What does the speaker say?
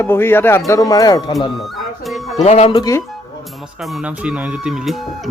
বহি ইয়াতে আড্ডাটো মাৰে আৰু ঠাণ্ডা দিনত। তোমাৰ নামটো কি? নমস্কাৰ, মোৰ নাম শ্ৰী নয়নজ্যোতি মিলি।